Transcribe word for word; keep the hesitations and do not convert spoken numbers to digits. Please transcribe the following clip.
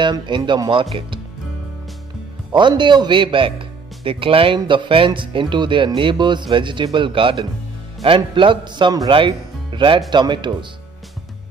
Them in the market. On their way back, they climbed the fence into their neighbor's vegetable garden and plucked some ripe red tomatoes.